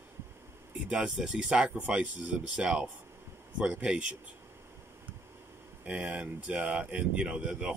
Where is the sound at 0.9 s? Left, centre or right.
Centre.